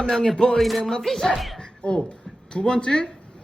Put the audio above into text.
선명해 보이는 my vision. 두 번째.